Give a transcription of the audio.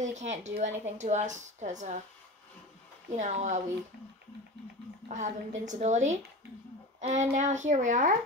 Can't do anything to us because, you know, we have invincibility. And now here we are.